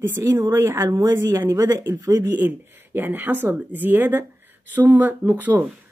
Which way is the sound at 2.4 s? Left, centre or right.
Right.